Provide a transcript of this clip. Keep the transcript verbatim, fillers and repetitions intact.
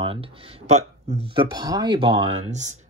But the pi bonds